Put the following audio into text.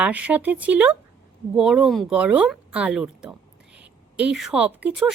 তার সাথে ছিল গরম গরম আলুর দম। এই সব কিছুর।